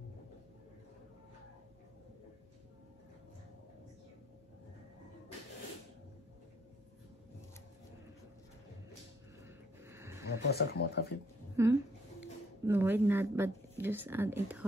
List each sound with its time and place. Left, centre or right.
9.8 s a sound: centre
10.5 s speech: left
11.5 s speech: centre